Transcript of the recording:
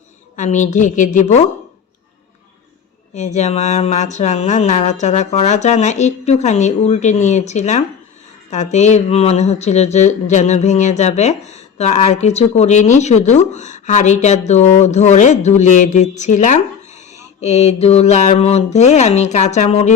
আমি ঢেকে দিব। এই যে আমার মাছ রান্না, নাড়াচাড়া করা যায় না, একটুখানি উল্টে নিয়েছিলাম, তাতে মনে হচ্ছিল যে যেন ভেঙে যাবে। তো আর কিছু করিনি, শুধু হাঁড়িটা ধরে দুলিয়ে দিচ্ছিলাম। এই দুলার মধ্যে আমি কাঁচামরিচ।